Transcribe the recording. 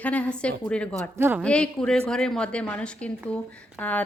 এখানে হচ্ছে কুড়ের ঘর। এই কুড়ের ঘরের মধ্যে মানুষ কিন্তু।